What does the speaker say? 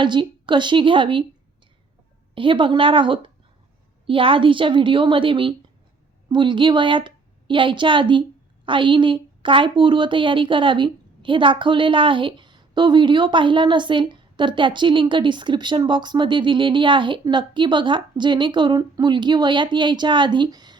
काळजी कशी घ्यावी हे बघणार आहोत. याआधीच्या व्हिडिओमध्ये मी मुलगी वयात यायच्या आधी आईने काय पूर्वतयारी करावी हे दाखवलेलं आहे. तो व्हिडिओ पाहिला नसेल तर त्याची लिंक डिस्क्रिप्शन बॉक्समध्ये दिलेली आहे, नक्की बघा, जेणेकरून मुलगी वयात यायच्या आधी.